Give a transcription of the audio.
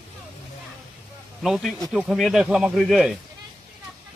No uti uti khamia de khlama kri de.